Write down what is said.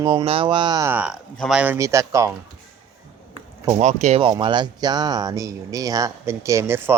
งงนะว่าทำไมมันมีแต่กล่อง ผมเอาเกมออกมาแล้วจ้า นี่อยู่นี่ฮะ เป็นเกม Need for